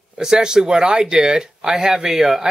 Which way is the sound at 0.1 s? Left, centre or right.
Centre.